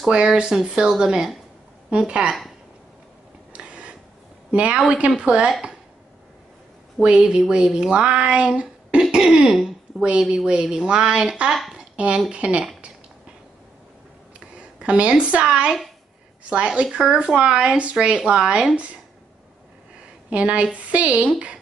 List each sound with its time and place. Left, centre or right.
0.1 s speech: centre
3.5 s a sound: right
4.5 s a woman's voice: right
7.0 s speech: centre
9.1 s throat clearing: centre
10.3 s speech: centre
11.7 s a sound: right
12.3 s speech: right
14.8 s speech: right
20.2 s a woman's voice: right